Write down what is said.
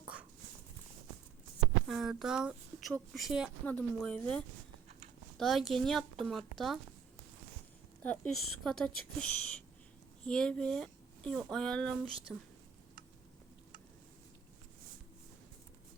Daha çok bir şey yapmadım bu eve. Daha yeni yaptım hatta. Daha üst kata çıkış yeri bile yok, ayarlamıştım.